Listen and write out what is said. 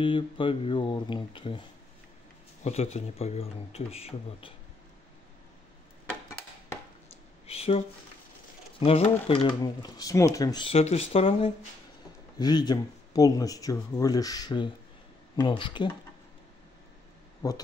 Повернуты. Вот это не повернуто еще вот. Все. Нажал, повернул. Смотрим с этой стороны. Видим полностью вылезшие ножки. Вот.